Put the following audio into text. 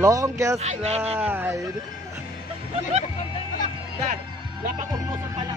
Longest ride.